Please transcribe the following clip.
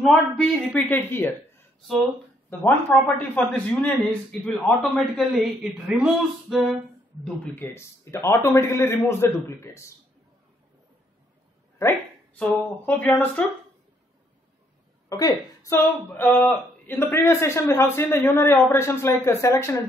Not be repeated here. So the one property for this union is it will automatically, it removes the duplicates. It automatically removes the duplicates, right? So hope you understood. Okay, so in the previous session we have seen the unary operations like selection and